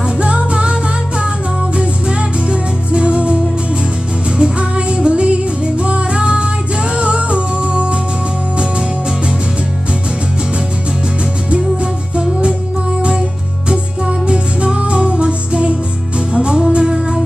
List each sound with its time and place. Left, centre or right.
0.2 s music: right
1.8 s music: right
4.4 s music: right
12.2 s music: right
13.7 s music: right